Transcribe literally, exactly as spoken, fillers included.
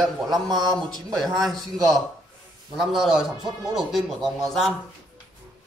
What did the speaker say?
Của năm một chín bảy hai Singer, và năm ra đời sản xuất mẫu đầu tiên của dòng Gian.